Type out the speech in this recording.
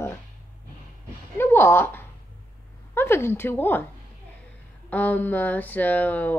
You know what? I'm thinking 2-1. So.